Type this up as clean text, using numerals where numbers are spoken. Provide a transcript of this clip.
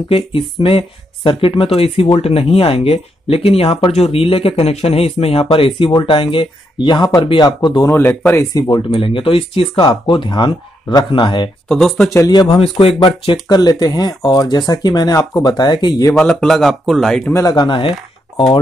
क्योंकि इसमें सर्किट में तो एसी वोल्ट नहीं आएंगे, लेकिन यहाँ पर जो रिले के कनेक्शन है इसमें यहाँ पर एसी वोल्ट आएंगे। यहाँ पर भी आपको दोनों लेग पर एसी वोल्ट मिलेंगे, तो इस चीज का आपको ध्यान रखना है। तो दोस्तों चलिए अब हम इसको एक बार चेक कर लेते हैं। और जैसा कि मैंने आपको बताया कि ये वाला प्लग आपको लाइट में लगाना है और